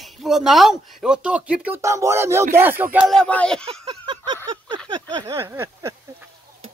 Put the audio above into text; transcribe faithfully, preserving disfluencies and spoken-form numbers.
Ele falou, não, eu tô aqui porque o tambor é meu, desce que eu quero levar ele.